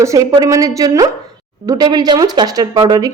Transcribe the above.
তো সেই পরিমাণের জন্য 2 টেবিল চামচ কাস্টার্ড পাউডারই।